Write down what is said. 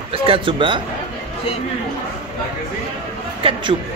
Es catsup, ¿verdad? Sí. Ketchup.